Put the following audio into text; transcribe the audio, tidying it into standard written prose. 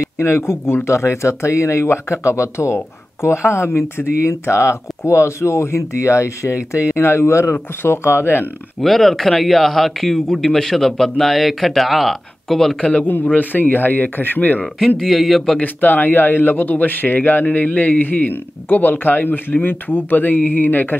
Inay ku guuldareysatay inay wax ka qabato kooxaha mintidiyiinta ah, kuwaasi oo Hindiya ay sheegtay inay weerar ku soo qaadeen. Weerarkan ayaa ahaa kii ugu dhimashada badnaa ee ka dhaca gobolka lagu muransan yahay ee Kashmiir. Hindiya iyo Pakistan ayaa ay labaduba sheegaan inay leeyihiin gobolka ay Muslimiintu u badan yihiin ee.